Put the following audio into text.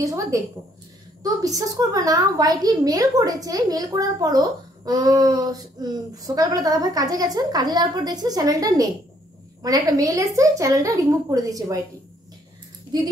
সবাই দেখবো। তো বিশ্বাস করবে না, ওয়াইটি মেল করেছে, মেল করার পরও সকালবেলা দাদাভাই কাজে গেছেন, কাজে যাওয়ার পর দেখছি চ্যানেলটা নেই, মানে একটা মেল এসেছে চ্যানেলটা রিমুভ করে দিয়েছে ওয়াইটি। দিদি।